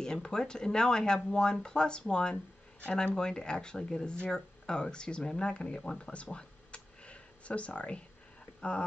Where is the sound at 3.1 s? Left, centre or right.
Centre.